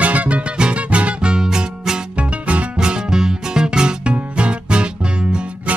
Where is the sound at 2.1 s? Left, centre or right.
Right.